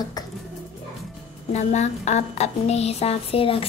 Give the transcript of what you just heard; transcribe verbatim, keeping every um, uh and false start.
नमक आप अपने हिसाब से रख।